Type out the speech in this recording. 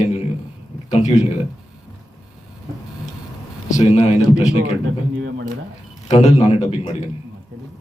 Confusion ಇದೆ. So ಇನ್ನು ಏನಾದ್ರು ಪ್ರಶ್ನೆ ಕೇಳಬೇಕು? ನೀವೇ ಮಾಡಿದ್ರ? ಕನ್ನಡದಲ್ಲಿ ನಾನೇ ಡಬ್ಬಿಂಗ್ ಮಾಡಿದ್ದೀನಿ.